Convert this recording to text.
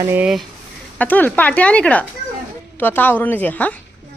आणि अतुल, पाठी आणि इकडं. तू आता आवरूनच ये. हा.